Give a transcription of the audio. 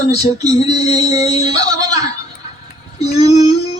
সখী রে। বাবা, বাবা।